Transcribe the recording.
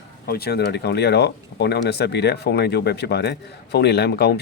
အောက်ခြမ်းဆိုတော့ဒီကောင်လေးကတော့အပေါ်နဲ့အောက်နဲ့ဆက်ပြီးတဲ့ဖုန်းလိုင်းကြိုးပဲဖြစ်ပါတယ်ဖုန်းတွေ line မကောင်း။